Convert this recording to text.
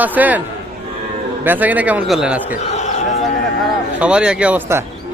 আছেন? বেচা কিনা কেমন করলেন আজকে? সবারই একই অবস্থা।